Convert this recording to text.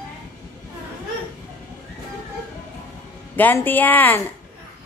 Gantian.